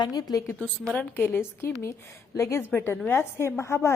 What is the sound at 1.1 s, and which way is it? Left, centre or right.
A woman's voice, left.